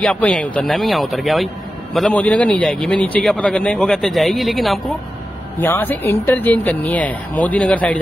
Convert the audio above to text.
आपको यहीं उतरना है। मैं यहाँ उतर गया भाई, मतलब मोदी नगर नहीं जाएगी। मैं नीचे क्या पता करने, वो कहते जाएगी लेकिन आपको यहाँ से इंटरचेंज करनी है मोदी नगर साइड।